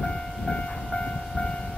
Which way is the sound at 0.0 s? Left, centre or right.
Centre.